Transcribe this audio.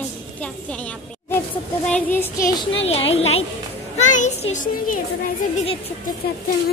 क्या क्या यहाँ पे देख सकते हो गाइस, ये स्टेशनरी है लाइक, हाँ ये स्टेशनरी है। तो गाइस अभी देख सकते हो क्या क्या।